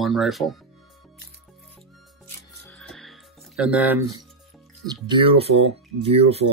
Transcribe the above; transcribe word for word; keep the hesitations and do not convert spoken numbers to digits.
Rifle. And then this beautiful, beautiful.